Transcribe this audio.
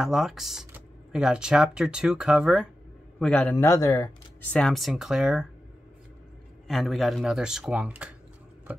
Locks. We got a Chapter 2 cover. We got another Sam Sinclair. And we got another Squonk. Put